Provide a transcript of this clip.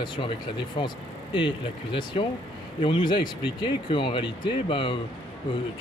Avec la défense et l'accusation, et on nous a expliqué qu'en réalité,